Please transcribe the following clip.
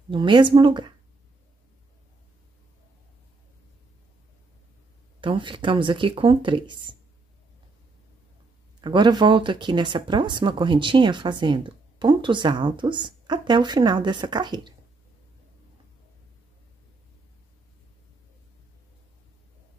No mesmo lugar. Então, ficamos aqui com 3. Agora, volto aqui nessa próxima correntinha fazendo pontos altos até o final dessa carreira.